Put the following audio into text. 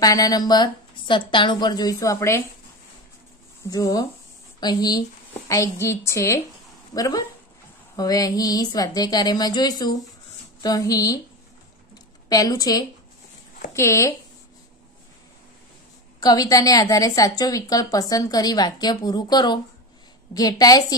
પાના નંબર 97 પર જોઈશું આપણે. જો, અહીં આ એક ગીત છે, બરોબર? હવે અહીં સ્વાધ્યાય કાર્યમાં જોઈશું તો અહીં પહેલું છે કે કવિતાને આધારે સાચો વિકલ્પ પસંદ કરી વાક્ય પૂરું કરો. ઘેટાએ.